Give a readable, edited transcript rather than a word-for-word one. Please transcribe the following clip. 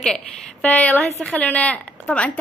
Okay، فيلا هسه خلونا طبعا.